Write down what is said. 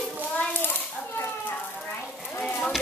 One of her power, right?